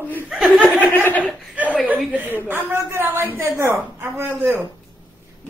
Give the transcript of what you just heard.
That was like a week or two ago. I'm real good. I like that though. I really do.